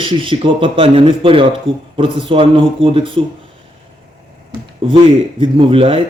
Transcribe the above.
Вирішуючи клопотання не в порядку процесуального кодексу, ви відмовляєте.